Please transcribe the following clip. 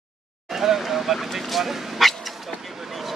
But the big one.